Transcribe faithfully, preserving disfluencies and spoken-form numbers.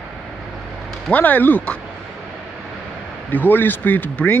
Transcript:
When I look, the Holy Spirit brings.